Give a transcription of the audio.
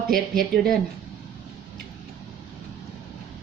เผ็ด เผ็ดอยู่เด้อ